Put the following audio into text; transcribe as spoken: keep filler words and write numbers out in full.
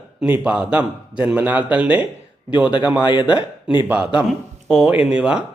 നിപാതം. ജന്മനാൽ തന്നെ ദ്യോതകമായത് നിപാതം. ഓ എന്നിവ.